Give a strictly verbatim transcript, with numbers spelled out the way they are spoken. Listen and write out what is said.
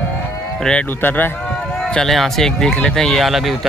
Red उतर रहा है। चले यहाँ से एक देख लेते हैं, ये वाला भी उतर।